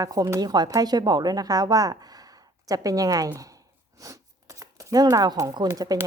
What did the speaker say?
คมนี้ขอให้ไพ่ช่วยบอกด้วยนะคะว่า จะเป็นยังไง เรื่องราวของคุณจะเป็น